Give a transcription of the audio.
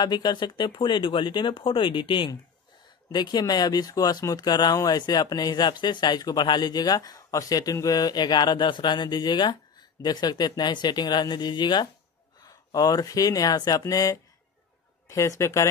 भी कर सकते हैं full HD quality में फोटो एडिटिंग। देखिए मैं अभी इसको स्मूथ कर रहा हूँ, ऐसे अपने हिसाब से साइज को बढ़ा लीजिएगा और सेटिंग को 11-10 रहने दीजिएगा। देख सकते हैं इतना ही सेटिंग रहने दीजिएगा। और फिर यहाँ से अपने फेस पे करें।